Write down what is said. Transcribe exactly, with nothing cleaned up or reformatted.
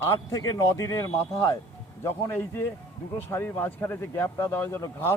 আট থেকে ন দিনের মাথায় যখন এই যে দুটো সারির মাঝখানে যে গ্যাপটা দেওয়ার জন্য ঘাস।